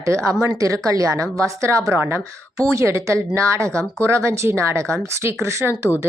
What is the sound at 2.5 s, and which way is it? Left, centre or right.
A woman's voice, right.